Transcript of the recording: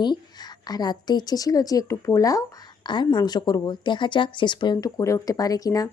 আর রাত্রে ইচ্ছে ছিল যে একটু পোলাও আর মাংস করব। দেখা যাক শেষ পর্যন্ত করে উঠতে পারে কি না।